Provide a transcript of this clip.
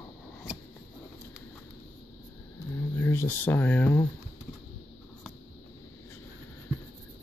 There's a Sayo.